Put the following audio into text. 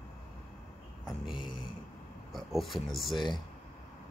אני באופן הזה.